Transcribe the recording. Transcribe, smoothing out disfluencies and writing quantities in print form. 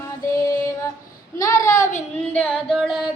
ದೇವ ನರವಿಂದದೊಳಗ.